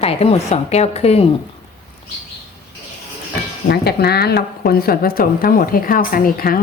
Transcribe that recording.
ใส่ทั้งหมด2แก้วครึ่ง หลังจากนั้นเราคนส่วนผสมทั้งหมดให้เข้ากันอีกครั้ง